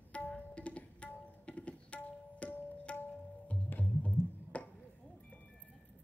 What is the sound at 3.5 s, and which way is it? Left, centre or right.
Music, left.